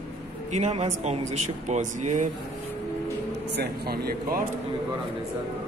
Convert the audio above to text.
اینم از آموزش بازی ذهن‌خوانی کارت. امیدوارم لذت.